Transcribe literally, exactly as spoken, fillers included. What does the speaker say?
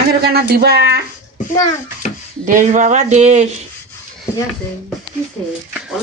আমাদের কেন দিবা? না। দেশ বাবা দেশ।